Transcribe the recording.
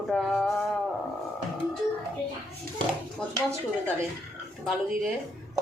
ওটা মচমচ করবে তাহলে কালো জিরে।